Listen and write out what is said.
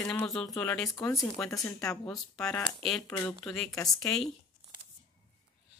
Tenemos $2.50 para el producto de Cascade.